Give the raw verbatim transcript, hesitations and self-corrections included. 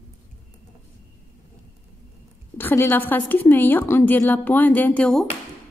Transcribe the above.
نخلي la phrase كيف ما هي وندير la point d'interro.